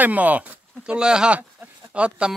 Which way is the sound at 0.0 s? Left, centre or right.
Right.